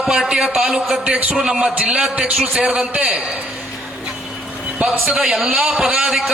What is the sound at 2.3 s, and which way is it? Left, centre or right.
Speech, centre.